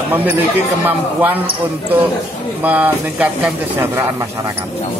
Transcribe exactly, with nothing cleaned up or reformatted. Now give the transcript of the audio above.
Memiliki kemampuan untuk meningkatkan kesejahteraan masyarakat.